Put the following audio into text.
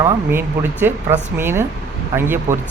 மீன் பிடிச்சி ஃப்ரெஷ் மீன் அங்கேயே பொரிச்சு.